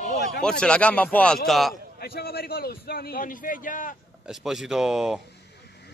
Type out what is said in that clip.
Forse la gamba un po' alta. È gioco pericoloso, Tony. Tony, sveglia. Esposito.